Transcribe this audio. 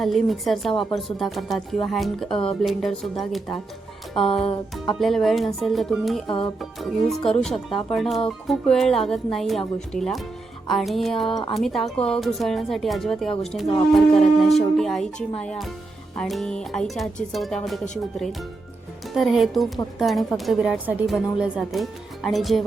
हल्ली मिक्सरचा वापरसुद्धा करतात किंवा हँड ब्लेंडरसुद्धा घेतात. आपल्याला वेळ नसेल तर तुम्ही यूज करू शकता, पण खूप वेळ लागत नाही या गोष्टीला. आणि आम्ही ताक घुसळण्यासाठी अजिबात या गोष्टींचा वापर करत नाही. शेवटी आईची माया आणि आईच्या हातची चव त्यामध्ये कशी उतरेल? तर हे तूप फक्त आणि फक्त विराटसाठी बनवलं जाते आणि जेव्हा